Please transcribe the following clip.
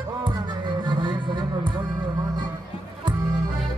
Órale, por ahí saliendo el golpe de mano.